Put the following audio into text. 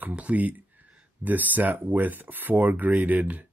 Complete this set with 4 graded